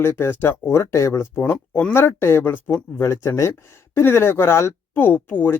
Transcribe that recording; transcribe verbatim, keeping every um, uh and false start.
Paste ഒരു table സ്പൂണും ഒന്നര ടേബിൾ സ്പൂൺ വെളിച്ചെണ്ണയും പിന്നെ ഇതിലേക്ക് ഒരല്പം ഉപ്പ് കൂടി.